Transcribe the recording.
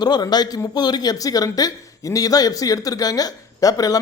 2030 வரைக்கும் FC current. இன்றைக்கி தான் எஃப்சி எடுத்திருக்காங்க. பேப்பர் எல்லாமே.